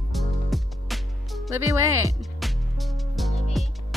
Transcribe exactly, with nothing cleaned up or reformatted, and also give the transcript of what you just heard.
Libby, wait. Libby.